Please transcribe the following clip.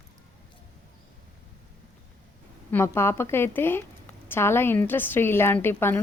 మా పాపకైతే చాలా ఇంట్రెస్ట్ ఇలాంటి పనులు.